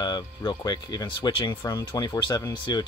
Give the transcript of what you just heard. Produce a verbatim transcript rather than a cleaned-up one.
Uh, real quick, even switching from twenty-four seven C O